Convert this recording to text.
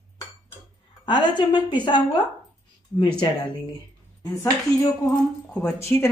आधा चम्मच पिसा हुआ मिर्चा डालेंगे। इन सब चीज़ों को हम खूब अच्छी तरह।